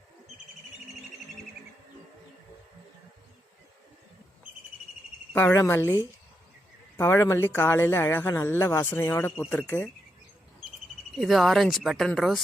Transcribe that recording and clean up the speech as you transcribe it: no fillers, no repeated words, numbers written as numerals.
பவழமல்லி. பவழமல்லி காலையில் அழகாக நல்ல வாசனையோடு பூத்திருக்கு. இது orange button rose.